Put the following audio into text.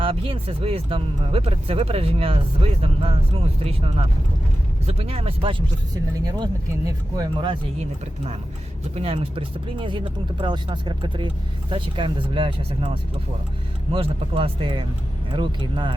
Обгін — це з виїздом, це випередження з виїздом на смугу зустрічного напрямку. Зупиняємось, бачимо, що суцільна лінія розмітки, ні в коєму разі її не перетинаємо. Зупиняємось при стоп-лінії згідно пункту правил 16.3 та чекаємо дозволяючого сигналу світлофору. Можна покласти руки на